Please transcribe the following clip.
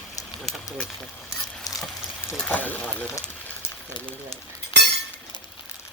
นะครับต้องใช้ ไฟอ่อนๆนะครับ ไปเรื่อยๆ